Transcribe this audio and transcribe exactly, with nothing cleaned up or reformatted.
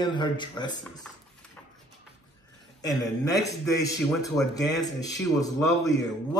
Her dresses. And the next day she went to a dance and she was lovely in